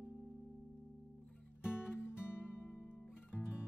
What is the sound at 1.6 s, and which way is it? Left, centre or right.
Music, left.